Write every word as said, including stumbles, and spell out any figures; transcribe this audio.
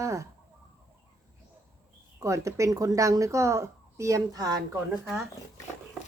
ก่อนจะเป็นคนดังนี่ก็เตรียมถ่านก่อนนะคะ